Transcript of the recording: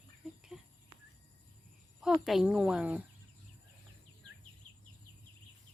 นะคะ พ่อไก่งวง